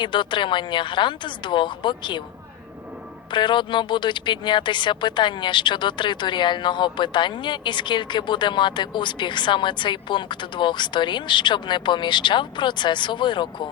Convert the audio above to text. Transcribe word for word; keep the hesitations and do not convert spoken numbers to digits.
І дотримання грант з двох боків. Природно будуть піднятися питання щодо територіального питання і скільки буде мати успіх саме цей пункт двох сторін, щоб не поміщав процесу вироку.